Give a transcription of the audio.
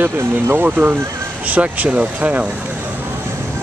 In the northern section of town.